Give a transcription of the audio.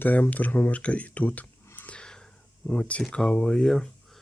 ТМ торгова марка і тут. От цікаво є.